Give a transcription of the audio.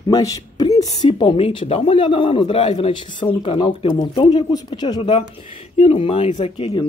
Mas principalmente dá uma olhada lá no Drive, na descrição do canal, que tem um montão de recursos para te ajudar. E no mais, aquele